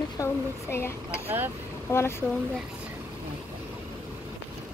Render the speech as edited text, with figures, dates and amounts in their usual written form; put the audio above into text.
Film this here. I want to film this.